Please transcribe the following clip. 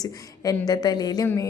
എന്റെ തലയിലും.